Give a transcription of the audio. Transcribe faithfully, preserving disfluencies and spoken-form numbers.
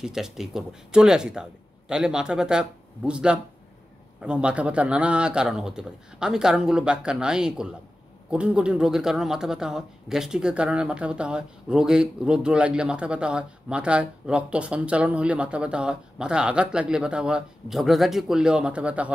চেষ্টাই করব। চলে আসি তাহলে। তাহলে মাথা ব্যথা বুঝলাম, এবং মাথা ব্যথার নানা কারণও হতে পারে। আমি কারণগুলো ব্যাখ্যা নাই করলাম। কঠিন কঠিন রোগের কারণে মাথা ব্যথা হয়, গ্যাস্ট্রিকের কারণে মাথা ব্যথা হয়, রোগে রৌদ্র লাগলে মাথা ব্যথা হয়, মাথায় রক্ত সঞ্চালন হলে মাথা ব্যথা হয়, মাথায় আঘাত লাগলে ব্যথা হয়, ঝগড়াঝাটি করলেও মাথা ব্যথা হয়।